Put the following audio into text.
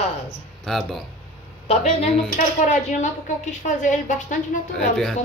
Tá bom. Tá vendo? Eles não ficaram coradinhos não, porque eu quis fazer ele bastante natural. É verdade.